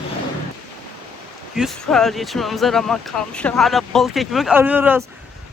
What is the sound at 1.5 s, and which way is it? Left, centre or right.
Speech, centre.